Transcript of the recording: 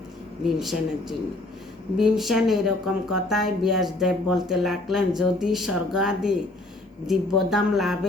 ভীমসেনের জন্য। ভীমসেন এরকম কথায় ব্যাসদেব বলতে লাগলেন, যদি স্বর্গ আদি দিব্যধাম লাভে।